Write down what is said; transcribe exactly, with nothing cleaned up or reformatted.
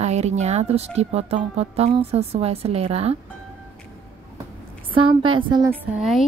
airnya, terus dipotong-potong sesuai selera sampai selesai.